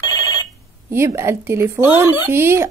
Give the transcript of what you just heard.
يبقى التليفون فيه.